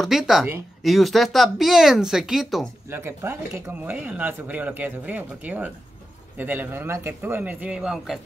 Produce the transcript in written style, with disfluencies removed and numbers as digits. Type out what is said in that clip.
Gordita. Sí. Y usted está bien sequito. Lo que pasa es que como ella no ha sufrido lo que he sufrido, porque yo, desde la enfermedad que tuve, me iba a un